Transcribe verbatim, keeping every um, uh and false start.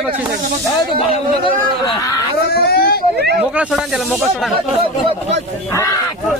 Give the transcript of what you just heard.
बक्षीस आहे. मोकळा सोडा ना त्याला, मोकळा सोडा.